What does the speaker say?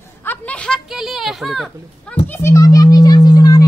अपने हक के लिए। हाँ, हम किसी को भी अपनी झांसी।